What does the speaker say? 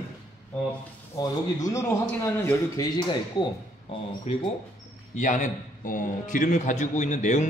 여기 눈으로 확인하는 연료 게이지가 있고, 그리고 이 안에 기름을 가지고 있는 내용.